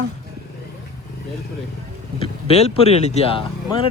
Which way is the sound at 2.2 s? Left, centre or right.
Centre.